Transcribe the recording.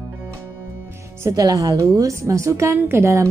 Setelah halus, masukkan ke dalam